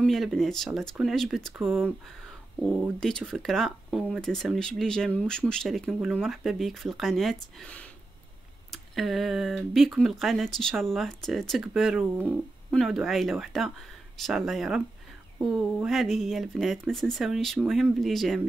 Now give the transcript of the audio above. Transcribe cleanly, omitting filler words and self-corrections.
يا البنات، ان شاء الله تكون عجبتكم وديتوا فكرة، وما تنسونيش ب les j'aime. مش مشترك نقول مرحبا بك في القناة. بيكم القناة ان شاء الله تكبر ونعودوا عائلة واحدة ان شاء الله يا رب. وهذه هي البنات، ما تنسونيش المهم ب les j'aime.